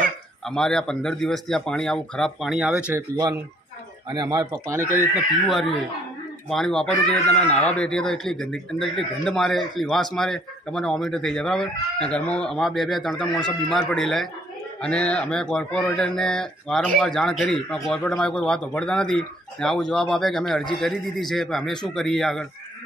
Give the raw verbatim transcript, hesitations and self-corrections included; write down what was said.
અમારે આ પંદર દિવસથી આ પાણી આવું ખરાબ પાણી આવે છે પીવાનું, અને અમારે પ- પાણી કઈ રીતના પીવું આવ્યું, પાણી વાપરવું કઈ રીતના? અમે નાહવા બેઠીએ તો એટલી ગંદ, અંદર એટલી ગંધ મારે, એટલી વાસ મારે કે મને વોમિટ થઈ જાય, બરાબર. અને ઘરમાં અમારા બે બે ત્રણ ત્રણ માણસો બીમાર પડેલા અને અમે કોર્પોરેટરને વારંવાર જાણ કરી, પણ કોર્પોરેટર અમારી કોઈ વાત સાંભળતા નથી ને આવું જવાબ આપે કે અમે અરજી કરી દીધી છે, પણ અમે શું કરીએ આગળ?